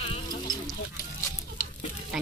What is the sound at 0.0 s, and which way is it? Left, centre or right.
Sheep, centre.